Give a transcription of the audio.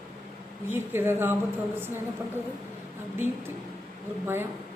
உயிருக்கு ஏதாவது ஆபத்து வந்துச்சுன்னா என்ன பண்ணுறது அப்படின்ட்டு ஒரு பயம்.